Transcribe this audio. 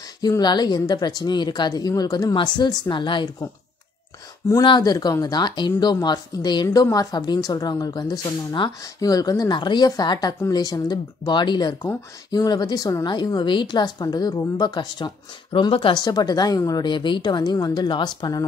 இவங்களால எந்த பிரச்சனையும் இருக்காது. இவங்களுக்கு வந்து மசில்ஸ் நல்லா இருக்கும். மூணாவது இருக்கவங்க தான் எண்டோமார்ஃப். இந்த எண்டோமார்ஃப் அப்படின்னு சொல்கிறவங்களுக்கு வந்து சொன்னோன்னா இவங்களுக்கு வந்து நிறைய ஃபேட் அக்குமுலேஷன் வந்து பாடியில் இருக்கும். இவங்களை பற்றி சொல்லணும்னா இவங்க வெயிட் லாஸ் பண்ணுறது ரொம்ப கஷ்டம். ரொம்ப கஷ்டப்பட்டு தான் இவங்களுடைய வெயிட்டை வந்து இவங்க வந்து லாஸ் பண்ணணும்.